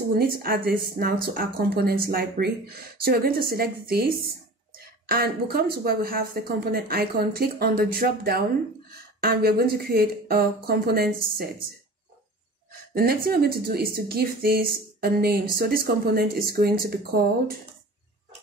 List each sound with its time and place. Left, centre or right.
0.4 s speech: right
5.0 s speech: right
12.9 s speech: right